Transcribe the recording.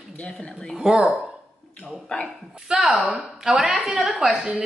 Definitely. Girl. Okay. So, I want to ask you another question.